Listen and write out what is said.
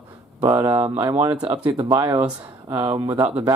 But I wanted to update the BIOS without the